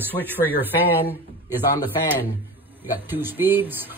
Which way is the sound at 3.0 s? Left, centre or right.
Centre.